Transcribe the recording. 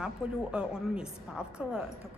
Napolju, ona mi je spavkala, tako.